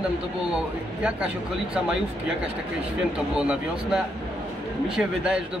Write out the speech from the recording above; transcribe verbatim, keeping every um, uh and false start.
To było jakaś okolica majówki, jakaś takie święto było na wiosnę. Mi się wydaje, że to